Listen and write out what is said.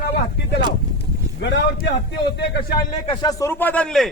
हत्ती तलाव. गडावरती हत्ती होते, कसे आणले, कशा स्वरूपात आणले.